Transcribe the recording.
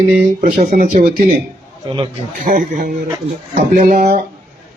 प्रशासनाच्या वतीने आपल्याला.